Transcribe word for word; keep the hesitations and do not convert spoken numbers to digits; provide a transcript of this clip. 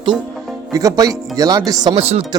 ఇకపై ఎలాంటి సమస్యలు.